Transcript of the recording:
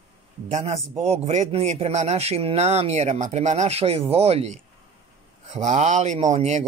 Da nas Bog vrednuje prema našim namjerama, prema našoj volji. Hvalimo njegov